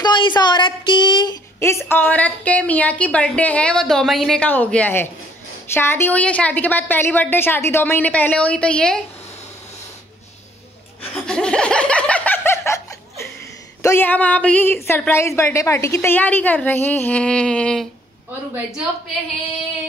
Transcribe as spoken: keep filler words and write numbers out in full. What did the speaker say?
तो इस औरत की इस औरत के मियाँ की बर्थडे है, वो दो महीने का हो गया है। शादी हुई है, शादी के बाद पहली बर्थडे, शादी दो महीने पहले हुई, तो ये तो ये हम अभी surprise birthday party की तैयारी कर रहे हैं। और वह जॉब पे है।